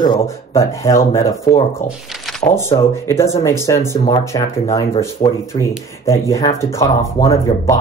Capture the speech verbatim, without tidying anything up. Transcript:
Literal, but hell metaphorical. Also, it doesn't make sense in Mark chapter nine, verse forty-three, that you have to cut off one of your body.